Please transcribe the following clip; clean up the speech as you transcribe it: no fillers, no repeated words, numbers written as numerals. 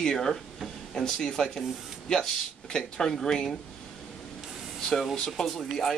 Here and see if I can, yes, okay, turn green. So supposedly the